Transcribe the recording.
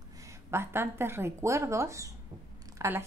Bastantes recuerdos a la